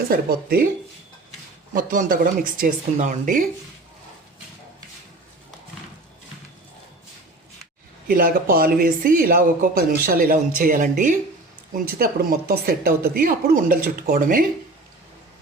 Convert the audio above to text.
సరిపోద్ది. మొత్తం అంతా కూడా మిక్స్ చేసుకుందామండి. ఇలాగ పాలు వేసి ఇలా ఒక 10 నిమిషాలు ఇలా ఉంచేయాలండి. ఉంచితే అప్పుడు మొత్తం సెట్ అవుతుంది. అప్పుడు ఉండలు చుట్టుకోవడమే.